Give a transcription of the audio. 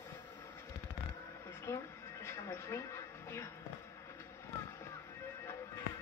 Miss Kim, please come with me. Yeah.